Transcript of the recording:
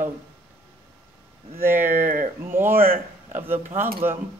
They're more of the problem.